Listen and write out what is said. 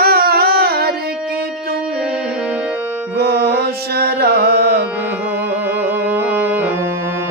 की तुम वो शराब हो।